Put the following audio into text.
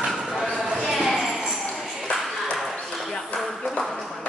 Yeah, well, I'm giving everyone.